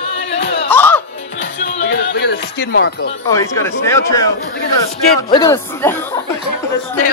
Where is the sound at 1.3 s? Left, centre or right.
Left.